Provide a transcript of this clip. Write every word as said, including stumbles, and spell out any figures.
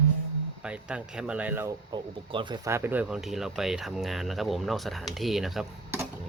ไปตั้งแคมป์อะไรเราเอาอุปกรณ์ไฟฟ้าไปด้วยบางทีเราไปทำงานนะครับผมนอกสถานที่นะครับ